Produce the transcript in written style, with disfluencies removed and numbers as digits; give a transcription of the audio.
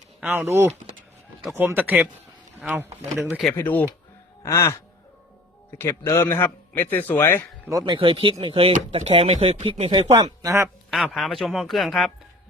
เอาดู ตะคมตะเข็บ เอาเดี๋ยวดึงตะเข็บให้ดู ตะเข็บเดิมนะครับ เม็ดสวยๆรถไม่เคยพลิกไม่เคยตะแคงไม่เคยพลิกไม่เคยคว่ำนะครับพามาชมห้องเครื่องครับ